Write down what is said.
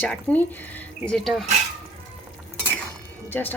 চাটনি, যেটা জাস্ট।